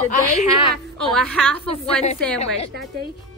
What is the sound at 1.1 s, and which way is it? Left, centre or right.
Speech, centre.